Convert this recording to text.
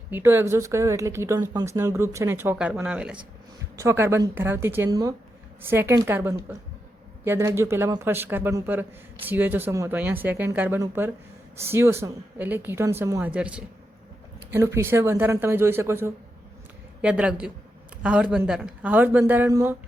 કીટો એક્ઝોઝ કયો એટલે ketone functional group છે ને 6 કાર્બન આવેલા છે. 6 કાર્બન ધરાવતી ચેનમાં સેકન્ડ કાર્બન ઉપર, યાદ રાખજો, પહેલાંમાં ફર્સ્ટ કાર્બન ઉપર સીઓએચઓ સમૂહ હતો, અહીંયા સેકન્ડ કાર્બન ઉપર સીઓ સમૂહ એટલે કીટોન સમૂહ હાજર છે. એનું ફિશર બંધારણ તમે જોઈ શકો છો. યાદ રાખજો, આવર્ત બંધારણ. આવર્ત બંધારણમાં.